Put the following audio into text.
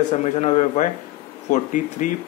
Summation of Fy 43.